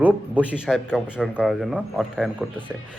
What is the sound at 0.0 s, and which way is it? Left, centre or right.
A man's voice, centre.